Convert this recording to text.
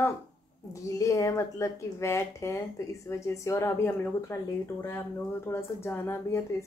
गीले हैं, मतलब कि वेट हैं, तो इस वजह से। और अभी हम लोग को थोड़ा लेट हो रहा है, हम लोगों को थोड़ा सा जाना भी है, तो इस।